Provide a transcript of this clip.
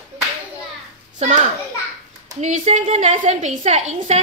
什么？女生跟男生比赛赢三。